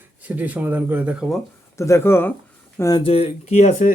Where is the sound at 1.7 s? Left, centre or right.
Centre; by 3.9 s left.